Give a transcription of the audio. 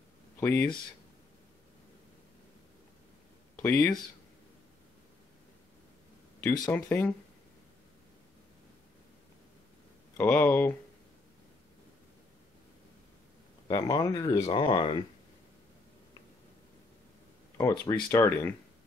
Please? Please? Do something? Hello? That monitor is on. Oh, it's restarting.